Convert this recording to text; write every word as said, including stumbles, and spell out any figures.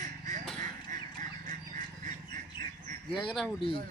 Gyagra hoodie.